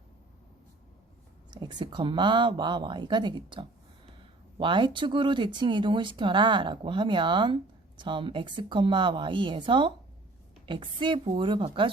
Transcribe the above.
X, y가 되겠죠. Y축으로 대칭 이동을 시켜라 라고 하면 점 x, y에서 x의 부호를 바꿔.